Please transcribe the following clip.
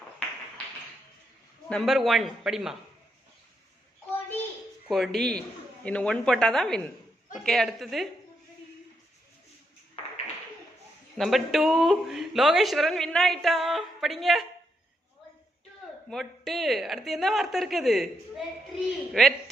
Number 1 படிமா. கொடி. கொடி. இன்னும் 1 போட்டாதான் வின். ஓகே, அடுத்தது நம்பர் 2. லோகேஸ்வரன் வின் ஆயிட்டான். படிங்க. மொட்டு. அடுத்து என்ன வார்த்தை இருக்குது? வெற்றி. வெற்றி.